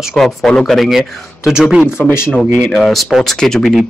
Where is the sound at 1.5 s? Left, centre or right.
Centre.